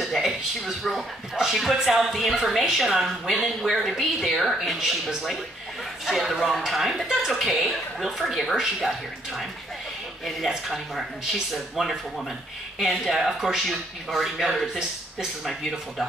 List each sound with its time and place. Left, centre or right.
0.0 s speech: centre
10.5 s speech: centre